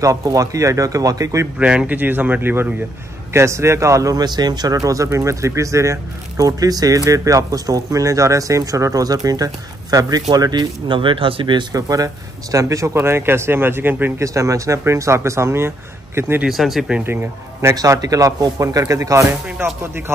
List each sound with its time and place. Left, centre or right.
0.0 s speech: right
1.6 s a man's voice: centre
3.3 s speech: right
4.2 s speech: right
10.9 s speech: right
11.7 s speech: right
12.9 s a man's voice: right
14.2 s speech: right
16.4 s speech: centre
17.0 s a man's voice: right
17.7 s speech: right